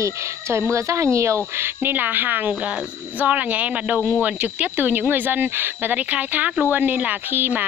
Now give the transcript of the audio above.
Trời mưa rất là nhiều nên là hàng do là nhà em là đầu nguồn trực tiếp từ những người dân người ta đi khai thác luôn, nên là khi mà.